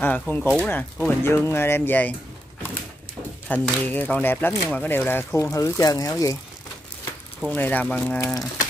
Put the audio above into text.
Khuôn cũ nè, của Bình Dương đem về. Hình thì còn đẹp lắm nhưng mà có điều là khuôn hư hết trơn hay gì. Khuôn này làm bằng.